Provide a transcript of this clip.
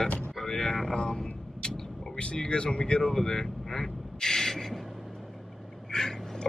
But yeah, we see you guys when we get over there, alright?